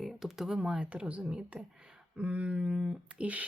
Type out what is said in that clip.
Тобто ви маєте розуміти. І ще.